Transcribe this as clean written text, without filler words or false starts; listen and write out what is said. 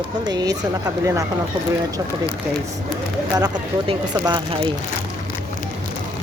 Chocolate. So nakabili na ako ng Toblerone na chocolate, guys. Para kutkutin ko sa bahay.